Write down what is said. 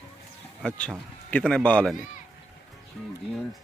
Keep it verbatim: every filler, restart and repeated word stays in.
अच्छा, कितने बाल हैं?